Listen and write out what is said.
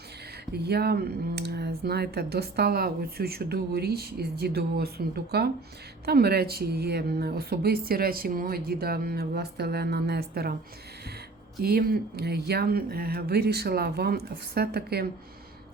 Я, знаєте, достала оцю чудову річ із дідового сундука. Там речі є, особисті речі мого діда Властелена Нестера. І я вирішила вам все-таки.